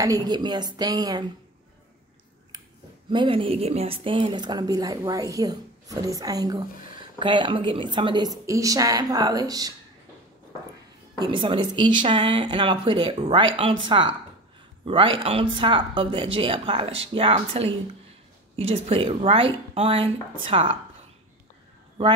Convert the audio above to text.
I need to get me a stand. Maybe I need to get me a stand that's going to be like right here for this angle. Okay, I'm going to get me some of this eShine polish. Get me some of this eShine, and I'm going to put it right on top. Right on top of that gel polish. Y'all, I'm telling you, you just put it right on top. Right.